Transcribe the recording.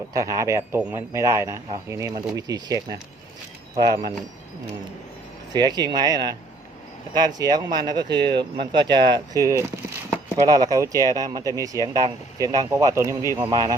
ถ้าหาแบบตรงมันไม่ได้นะเอาทีนี้มันดูวิธีเช็คนะ ว่ามัน เสียจริงไหมนะ การเสียของมันนะก็คือมันก็จะคือ เวลาเราไขกุญแจนะมันจะมีเสียงดังเสียงดังเพราะว่าตัวนี้มันวิ่งออกมานะ